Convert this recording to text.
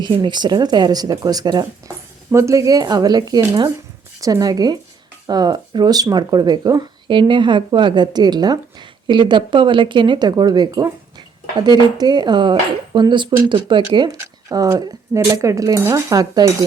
ಸಿಹಿ ಮಿಕ್ಸರನ್ನು ತಯಾರಿಸೋದಕ್ಕೋಸ್ಕರ ಮೊದಲಿಗೆ ಅವಲಕ್ಕಿಯನ್ನು ಚೆನ್ನಾಗಿ ರೋಸ್ಟ್ ಮಾಡ್ಕೊಳ್ಬೇಕು. ಎಣ್ಣೆ ಹಾಕುವ ಅಗತ್ಯ ಇಲ್ಲ. ಇಲ್ಲಿ ದಪ್ಪ ಅವಲಕ್ಕಿಯನ್ನೇ ತಗೊಳ್ಬೇಕು. ಅದೇ ರೀತಿ 1 ಸ್ಪೂನ್ ತುಪ್ಪಕ್ಕೆ ನೆಲಕಡಲೆಯನ್ನು ಹಾಕ್ತಾ ಇದ್ದೀನಿ.